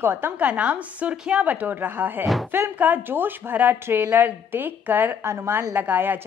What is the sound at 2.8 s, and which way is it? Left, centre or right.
A woman's voice, right.